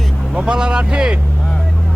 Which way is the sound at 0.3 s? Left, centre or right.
Centre.